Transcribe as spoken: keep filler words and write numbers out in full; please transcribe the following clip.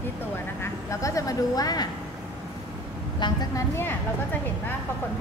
ที่ตัวนะคะ เราก็จะมาดูว่า หลังจากนั้นเนี่ยเราก็จะเห็นว่าพอคน